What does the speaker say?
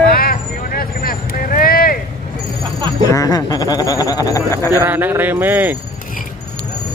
Mas, Miones kena sepere. Kira nek reme.